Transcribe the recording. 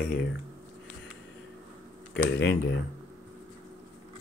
Here. Get it in there.